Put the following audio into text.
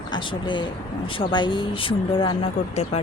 আসলে সবাই সুন্দর রান্না করতে পারে।